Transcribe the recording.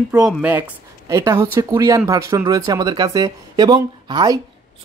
Pro max, এটা হচ্ছে Korean version রয়েছে আমাদের কাছে এবং হাই।